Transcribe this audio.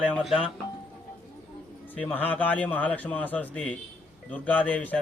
వద్ద శ్రీ మహాకాళి మహాలక్ష్మి మహాసరస్వతి దుర్గాదేవి.